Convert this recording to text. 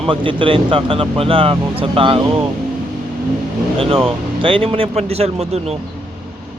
Magti-30 ka na pala kung sa tao. Ano, kainin mo na yung pandesal mo dun, oh.